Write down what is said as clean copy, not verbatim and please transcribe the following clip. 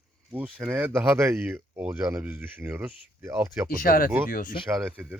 Bu seneye daha da iyi olacağını biz düşünüyoruz. Bir altyapıdır bu. İşareti diyorsun. İşaretidir.